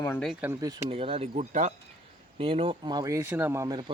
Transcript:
అండి కనిపిస్తుంది కదా, అది గుట్ట. నేను మా వేసిన మా మిరప.